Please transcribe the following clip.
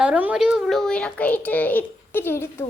കളറും ഒരു ബ്ലൂവിനൊക്കെ ആയിട്ട് ഇത്തിരി ഒരു.